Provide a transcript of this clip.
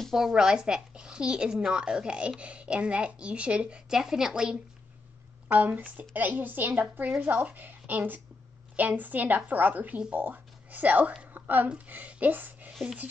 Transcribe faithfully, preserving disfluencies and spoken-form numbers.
People realize that hate is not okay, and that you should definitely, um, st- that you should stand up for yourself and, and stand up for other people. So, um, this is a